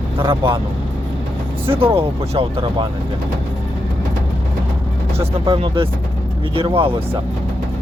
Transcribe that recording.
Тарабану. Всю дорогу почав тарабанити. Щось, напевно, десь відірвалося.